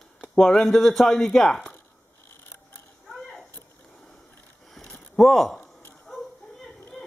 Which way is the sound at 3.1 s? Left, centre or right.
Centre.